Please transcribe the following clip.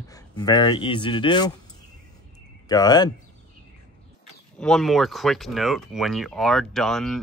Very easy to do. Go ahead. One more quick note, when you are done